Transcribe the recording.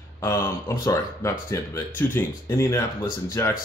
I'm sorry, not to Tampa Bay. Two teams, Indianapolis and Jacksonville.